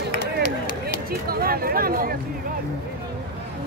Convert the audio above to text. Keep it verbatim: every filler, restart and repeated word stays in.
Bien, chicos, vamos, vamos.